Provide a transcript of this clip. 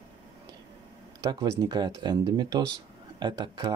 Так возникает эндомитоз. Это